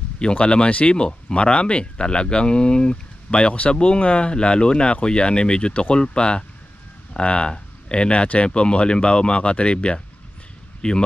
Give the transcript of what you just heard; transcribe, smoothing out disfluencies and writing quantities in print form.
Yung kalamansi mo, marami. Talagang bayok sa bunga, lalo na kung yan ay medyo tukol pa. Na-tsempo mo halimbawa mga katribya, yung